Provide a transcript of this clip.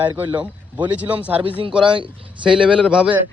বাইর করলাম, বলেছিলাম সার্ভিসিং করা সেই লেভেলের ভাবে।